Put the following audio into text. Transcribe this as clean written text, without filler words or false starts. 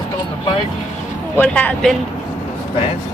On the bike. What happened? Fast.